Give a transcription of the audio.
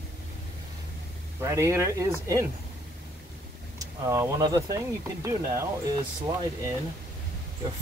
Radiator is in. One other thing you can do now is slide in your